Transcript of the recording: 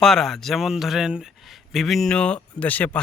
পাড়া, যেমন ধরেন বিভিন্ন দেশে।